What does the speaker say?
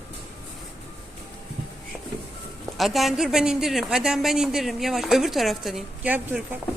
Aden dur, ben indiririm. Aden, ben indiririm. Yavaş. Öbür taraftan in. Gel bu tarafa.